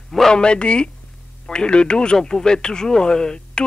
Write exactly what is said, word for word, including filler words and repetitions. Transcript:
Moi, on m'a dit que le douze, on pouvait toujours euh, tout.